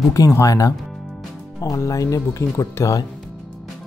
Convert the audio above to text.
Booking হয় না, অনলাইনে বুকিং করতে হয়।